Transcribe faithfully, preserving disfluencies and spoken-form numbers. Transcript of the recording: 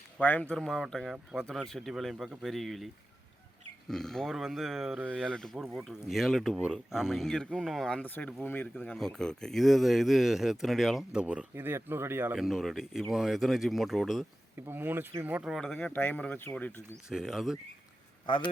கோயம்புத்தூர் மாவட்டங்க, போத்தனூர் செட்டிப்பாளையம் பக்கம் பெரிய வீலி. போர் வந்து ஒரு ஏழு எட்டு போர் போட்டிருக்குங்க. ஏழு எட்டு போர். ஆமாம், இங்கே இருக்கும். இன்னும் அந்த சைடு பூமி இருக்குதுங்க அந்த. Okay okay. இது இது இது எத்தனை அடி ஆழம் இந்த போர்? இது எட்நூறு அடி ஆழம். எண்ணூறு அடி. இப்போ எத்தனை ஹெச்பி மோட்ரு ஓடுது? இப்போ மூணு ஹெச்பி மோட்டர் ஓடுதுங்க, டைமர் வச்சு ஓடிட்டு இருக்கு. சரி, அது? அது.